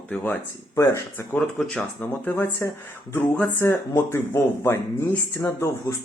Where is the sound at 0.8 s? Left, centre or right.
Left.